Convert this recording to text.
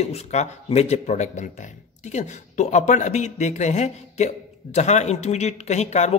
उसका major product बनता है। ठीक है, तो अपन अभी देख रहे हैं कि जहां इंटरमीडिएट कहीं कार्बो।